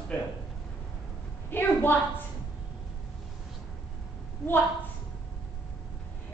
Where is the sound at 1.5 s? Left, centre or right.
Left.